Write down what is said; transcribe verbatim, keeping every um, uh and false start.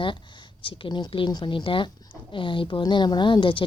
சிக்கனையும் clean பண்ணிட்டேன். இப்போ வந்து என்ன பண்ணேன், இந்த.